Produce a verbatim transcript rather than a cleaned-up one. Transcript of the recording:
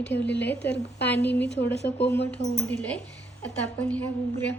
ठेवलेलं आहे, तर पाणी मी थोडंसं कोमट होऊन दिलं आहे. आता आपण ह्या घुगऱ्या.